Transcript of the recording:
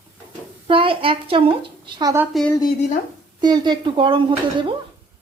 প্রায় 1 চামচ সাদা তেল দিয়ে দিলাম। তেলটা একটু গরম হতে দেব।